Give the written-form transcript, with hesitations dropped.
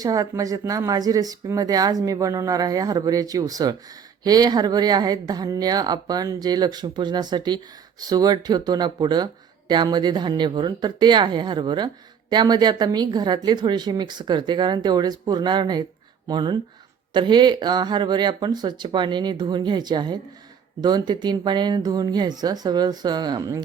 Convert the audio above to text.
आहात मजेत ना? माझी रेसिपीमध्ये आज मी बनवणार आहे हरभऱ्याची उसळ. हे हरभरे आहेत धान्य, आपण जे लक्ष्मीपूजनासाठी सुगड ठेवतो ना पुढं, त्यामध्ये धान्य भरून, तर ते आहे हरभरं. त्यामध्ये आता मी घरातले थोडेसे मिक्स करते, कारण तेवढेच पुरणार नाहीत म्हणून. तर हे हरभरे आपण स्वच्छ पाण्याने धुवून घ्यायचे आहेत. 2 ते 3 पाण्याने धुवून घ्यायचं सगळं.